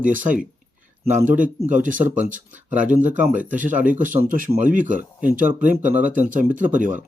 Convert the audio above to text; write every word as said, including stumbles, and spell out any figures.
देसाई, नांदोडे गावचे सरपंच राजेंद्र कांबळे तसेच ॲडव्होकेट संतोष मळवीकर यांच्यावर प्रेम करणारा त्यांचा मित्रपरिवार.